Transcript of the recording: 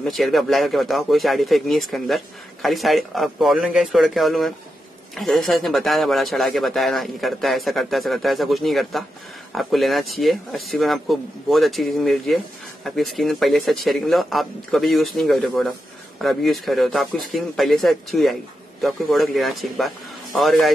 मैं चेहरे पे अप्लाई करके बताऊँ, कोई साइड इफेक्ट नहीं है इसके अंदर। खाली साइड प्रॉब्लम क्या है इस प्रोडक्ट के मालूम है, ऐसा इसने बताया ना, बड़ा चढ़ा के बताया ना, ये करता है, ऐसा करता है, ऐसा करता है, ऐसा कुछ नहीं करता। आपको लेना चाहिए। 80 रुपये में आपको बहुत अच्छी चीज़ मिल रही है। आपकी स्किन पहले से अच्छी है, मतलब आप कभी यूज़ नहीं कर रहे प्रोडक्ट और अभी यूज़ कर रहे हो तो आपकी स्किन पहले से अच्छी हो जाएगी। तो आपको प्रोडक्ट लेना चाहिए एक बार। और गाइस।